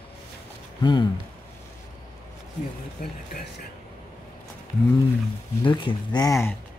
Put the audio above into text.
Me voy para la casa. Look at that.